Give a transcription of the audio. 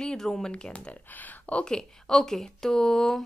Roman के अंदर। Okay, तो।